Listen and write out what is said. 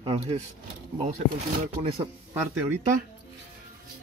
Entonces vamos a continuar con esa parte ahorita.